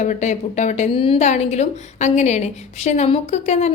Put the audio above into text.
ആവട്ടെ പുട്ടാവട്ടെ എന്താണെങ്കിലും അങ്ങനെയാണ്. പക്ഷെ നമുക്കൊക്കെ എന്ന്.